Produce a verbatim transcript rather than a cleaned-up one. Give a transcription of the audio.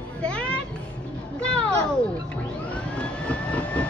Set, go!